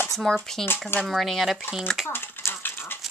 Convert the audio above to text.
Some more pink because I'm running out of pink.